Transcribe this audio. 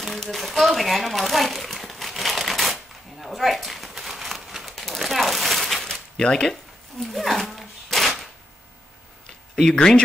Is this a clothing item or a blanket? And I was right. Or a towel. You like it? Yeah. You green's